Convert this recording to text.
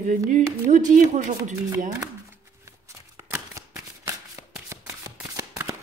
Venu nous dire aujourd'hui, hein.